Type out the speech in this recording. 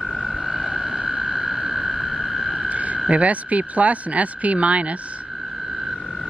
We have SP plus and SP minus.